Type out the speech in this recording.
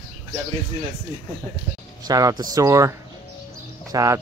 J'apprécie, merci. Shout out to Sore. Shout out.